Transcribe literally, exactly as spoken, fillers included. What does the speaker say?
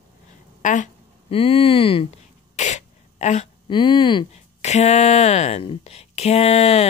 A N K A N can can.